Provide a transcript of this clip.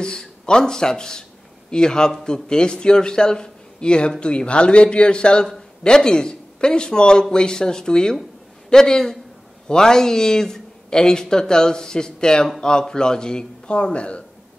Concepts, you have to test yourself, you have to evaluate yourself. That is very small questions to you. That is, why is Aristotle's system of logic formal?